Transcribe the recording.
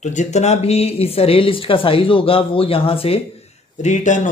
तो जितना भी इस अरे लिस्ट का साइज होगा वो यहाँ से रिटर्न।